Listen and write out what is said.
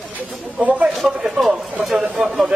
細かい片付けとこちらでしますので。